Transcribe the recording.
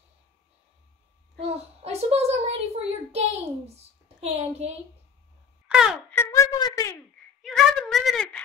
Well, I suppose I'm ready for your games, Pancake. Oh, and one more thing. You have a limited